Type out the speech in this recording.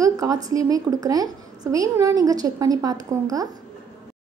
கார்ட்ஸ்லேயுமே கொடுக்குறேன். ஸோ வேணும்னா நீங்கள் செக் பண்ணி பார்த்துக்கோங்க.